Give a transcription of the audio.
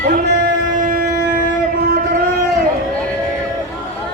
Vande Mataram.